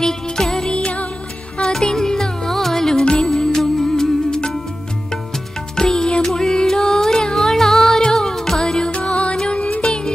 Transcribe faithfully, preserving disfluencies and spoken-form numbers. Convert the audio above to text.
എനിക്കറിയാം അതെന്നാലുമെന്നും പ്രിയമുള്ളൊരാളാരോ വരുവാനുണ്ടെന്നു.